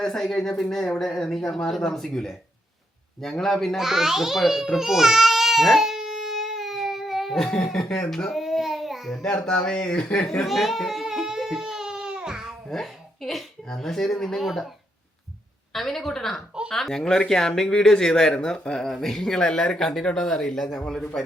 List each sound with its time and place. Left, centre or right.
0.0 s a woman's voice: centre
3.8 s babbling: centre
7.4 s speech: centre
8.3 s babbling: centre
9.4 s speech: centre
10.4 s baby cry: centre
12.6 s speech: centre
15.7 s a woman's voice: centre